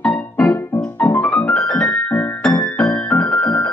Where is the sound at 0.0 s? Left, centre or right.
Centre.